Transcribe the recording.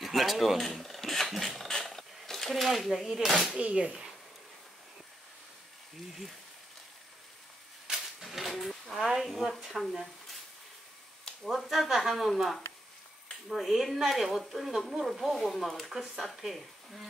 옛날처럼 안 그래야 이제 이래 이게. 아이고 참나. 어쩌다 하면 뭐 옛날에 어떤 거 물어보고 막 그렇사태.